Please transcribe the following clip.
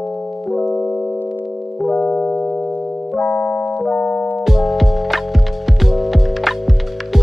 (no speech)